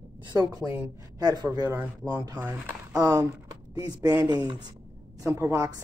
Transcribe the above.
So clean. Had it for a very long, long time. These Band-Aids, some peroxide.